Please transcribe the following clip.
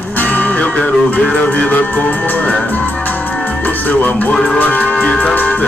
Eu quero ver a vida como é. O seu amor eu acho que dá.